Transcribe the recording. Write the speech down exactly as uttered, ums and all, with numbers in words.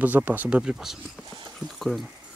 Запаса, боеприпасов. Что такое?